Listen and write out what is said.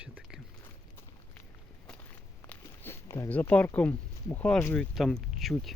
Ще таке. Так, за парком ухажують, там чуть.